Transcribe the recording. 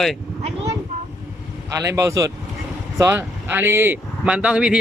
อันนี้มันเบา อะไรเบาสุด สอนอาลีมันต้องวิธี